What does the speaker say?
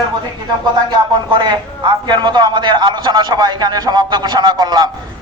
প্রতি কৃতজ্ঞতা জ্ঞাপন করে আজকের মতো আমাদের আলোচনা সভা এখানে সমাপ্ত ঘোষণা করলাম।